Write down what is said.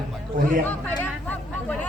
โอเลี้ยง